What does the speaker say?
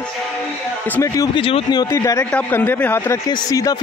इसमें ट्यूब की ज़रूरत नहीं होती, डायरेक्ट आप कंधे पे हाथ रख के सीधा।